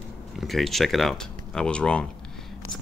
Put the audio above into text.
Okay, check it out. I was wrong. It's